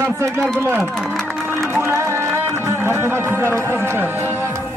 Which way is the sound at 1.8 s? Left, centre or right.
Right.